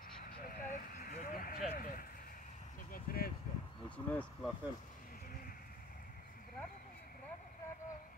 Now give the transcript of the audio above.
Eu duc ceață. Să vă trăiască. Mulțumesc, la fel. Mulțumim. Bravo, bravo, bravo!